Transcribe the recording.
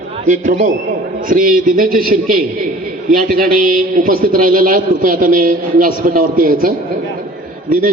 एक प्रमुख श्री दिनेशजी शिर्के या ठिकाणी उपस्थित राहिलेला आहेत. कृपया त्याने व्यासपीठावरती यायचं. दिनेश.